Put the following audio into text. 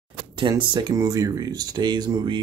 10-second movie reviews. Today's movie